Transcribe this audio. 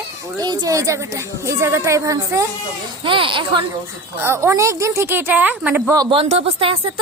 এই যে এই জায়গাটায় ভাঙছে। হ্যাঁ, এখন অনেক দিন থেকে এটা মানে বন্ধ অবস্থায় আছে তো।